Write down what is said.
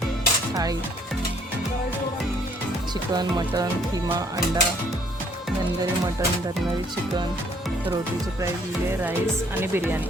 थाळी, chicken, mutton, keema, अंडा, Dhangari mutton, Dhangari chicken, रोटीची price दिली आहे, राईस आणि बिर्याणी.